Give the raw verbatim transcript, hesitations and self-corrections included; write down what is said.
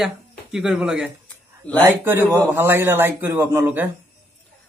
কি কৰিব লাগে? লাইক কৰিব, ভাল লাগিলে লাইক কৰিব আপোনালোকে।